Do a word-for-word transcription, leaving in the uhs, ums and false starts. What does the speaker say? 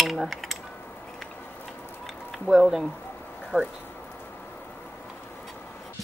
In the welding cart.